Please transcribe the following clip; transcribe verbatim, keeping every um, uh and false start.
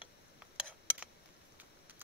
(no speech)